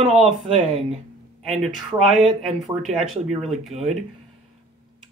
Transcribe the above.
One-off thing, and to try it and for it to actually be really good.